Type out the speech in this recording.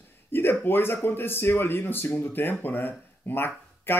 E depois aconteceu ali no segundo tempo, né, uma